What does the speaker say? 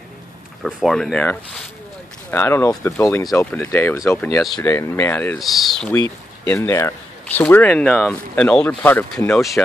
Performing there. I don't know if the building's open today. It was open yesterday, and man, it is sweet in there. So we're in an older part of Kenosha.